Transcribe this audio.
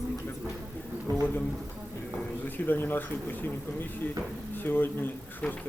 Проводимо засідання нашої постійної комісії. Сьогодні 6.